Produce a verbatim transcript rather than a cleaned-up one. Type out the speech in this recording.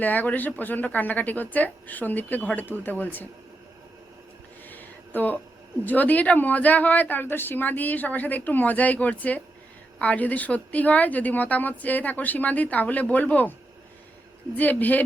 দেখা করে এসে প্রচণ্ড কান্নাকাটি করছে, সন্দীপকে ঘরে তুলতে বলছে। তো যদি এটা মজা হয় তাহলে তো সীমাদি সবার সাথে একটু মজাই করছে, আর যদি সত্যি হয়, যদি মতামত চেয়ে থাকো সীমাদি, তাহলে বলবো যে ভেবে।